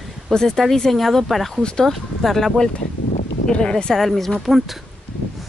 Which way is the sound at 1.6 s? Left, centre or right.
Left.